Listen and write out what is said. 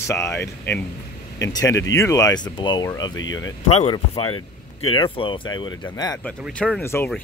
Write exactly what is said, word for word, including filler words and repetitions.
Side and intended to utilize the blower of the unit. Probably would have provided good airflow if they would have done that, but the return is over.